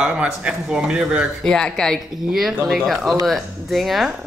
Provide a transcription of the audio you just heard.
Maar het is echt nog wel meer werk. Ja, kijk, hier liggen alle dingen.